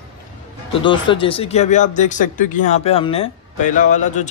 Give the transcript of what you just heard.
तो दोस्तों जैसे कि अभी आप देख सकते हो कि यहाँ पे हमने पहला वाला जो